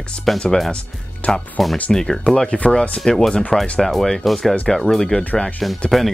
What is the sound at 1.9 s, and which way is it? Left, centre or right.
Speech, centre.